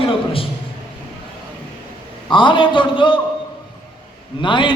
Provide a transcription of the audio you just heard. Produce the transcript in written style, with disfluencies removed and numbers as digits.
ಪ್ರಶ್ನೆ. ಆನೆ ದೊಡ್ಡದು, ನಾಯಿ.